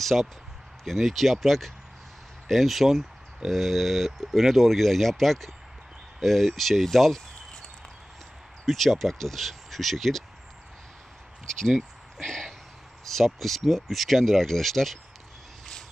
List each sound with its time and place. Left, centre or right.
0.0 s speech: centre
8.6 s speech: centre
11.4 s speech: centre
12.2 s a sound: centre
13.1 s speech: centre